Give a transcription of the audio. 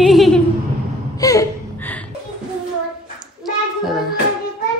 हे बघा.